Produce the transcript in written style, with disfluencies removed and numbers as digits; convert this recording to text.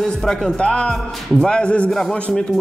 Vezes para cantar, vai às vezes gravar um instrumento.